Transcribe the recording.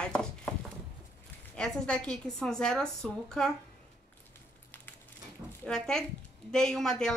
Essas daqui que são zero açúcar. Eu até dei uma delas.